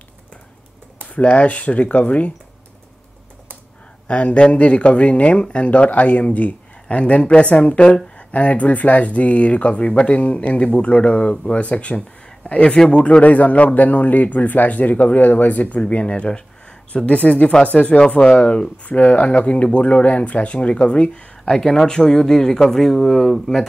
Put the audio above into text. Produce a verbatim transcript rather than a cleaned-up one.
Flash recovery and then the recovery name and dot img, and then press enter, and it will flash the recovery, but in, in the bootloader uh, section. If your bootloader is unlocked, then only it will flash the recovery, otherwise it will be an error. So this is the fastest way of uh, unlocking the bootloader and flashing recovery. I cannot show you the recovery uh, method.